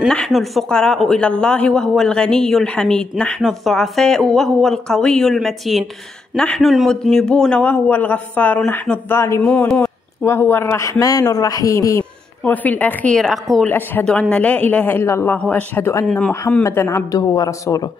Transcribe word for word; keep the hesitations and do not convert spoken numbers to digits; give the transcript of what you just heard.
نحن الفقراء إلى الله وهو الغني الحميد، نحن الضعفاء وهو القوي المتين، نحن المذنبون وهو الغفار، نحن الظالمون وهو الرحمن الرحيم. وفي الأخير أقول أشهد أن لا إله إلا الله وأشهد أن محمدا عبده ورسوله.